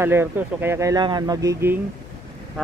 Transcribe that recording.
Alerto. So kaya kailangan magiging